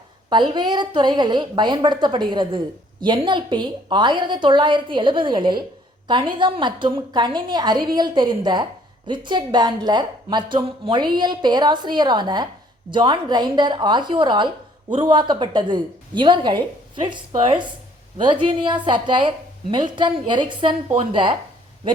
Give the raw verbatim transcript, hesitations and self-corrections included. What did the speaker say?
பல்வேறு துறைகளில் பயன்படுத்தப்படுகிறது. என்எல்பி ஆயிரத்தி தொள்ளாயிரத்தி எழுபதுகளில் கணிதம் மற்றும் கணினி அறிவியல் தெரிந்த ரிச்சர்ட் பேண்ட்லர் மற்றும் மொழியியல் பேராசிரியரான ஜான் கிரைண்டர் ஆகியோரால் உருவாக்கப்பட்டது. இவர்கள் Fritz Perls, Virginia Satir, Milton Erickson போன்ற.